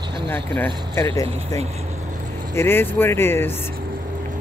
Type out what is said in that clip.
I'm not going to edit anything. It is what it is.